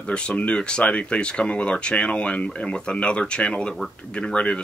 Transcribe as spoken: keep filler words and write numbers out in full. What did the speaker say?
There's some new exciting things coming with our channel and, and with another channel that we're getting ready to